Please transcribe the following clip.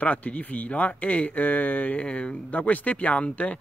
Tratti di fila e da queste piante.